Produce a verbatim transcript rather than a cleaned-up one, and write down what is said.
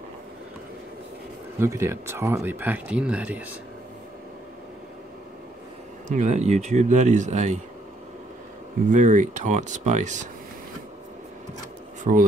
Look at how tightly packed in that is. Look at that, YouTube. That is a very tight space for all